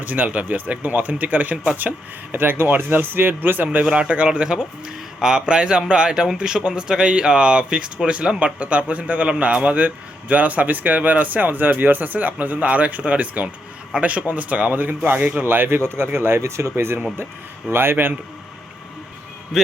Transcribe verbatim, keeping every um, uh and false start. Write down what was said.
অরিজিনালটা ভিউয়ার্স, একদম authentic collection পাচ্ছেন। এটা একদম অরিজিনাল সিলেট ড্রেস। আমরা এবার আরেকটা কালার দেখাবো। প্রাইস আমরা এটা উনত্রিশশো পঞ্চাশ টাকাই ফিক্সড করেছিলাম, বাট তারপরে চিন্তা করলাম না, আমাদের যারা সাবস্ক্রাইবার আছে, আমাদের যারা ভিউয়ার্স আছে, আপনার জন্য আরও একশো টাকা ডিসকাউন্ট, আঠাশশো পঞ্চাশ টাকা। আমাদের কিন্তু আগে একটা লাইভে, গতকালকে লাইভে ছিল পেজের মধ্যে, লাইভ অ্যান্ড।